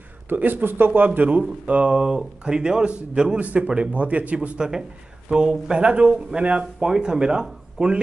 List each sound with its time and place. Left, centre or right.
0.3 s speech: right
1.7 s a man's voice: right
4.6 s a man's voice: centre